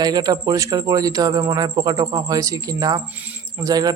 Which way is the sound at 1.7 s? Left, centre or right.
Right.